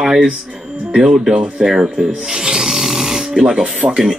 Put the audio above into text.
Dildo therapist. You're like a fucking